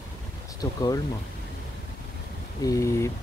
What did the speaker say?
Stockholm. Et